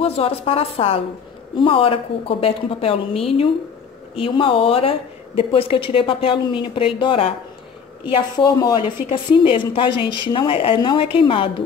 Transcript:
2 horas para assá-lo. Uma hora coberto com papel alumínio e uma hora depois que eu tirei o papel alumínio para ele dourar. E a forma, olha, fica assim mesmo, tá, gente? Não é queimado.